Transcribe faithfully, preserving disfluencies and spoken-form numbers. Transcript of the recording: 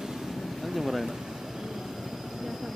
Ano yung maray na?